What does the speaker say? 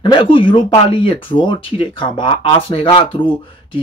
ဒါပေမဲ့အခု Europa League ရဲ့ draw ထိတဲ့အခါမှာ Arsenal ကသူတို့ဒီ